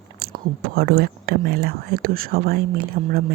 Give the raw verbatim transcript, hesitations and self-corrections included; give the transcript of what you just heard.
খুব বড় একটা মেলা হয়, তো সবাই মিলে আমরা।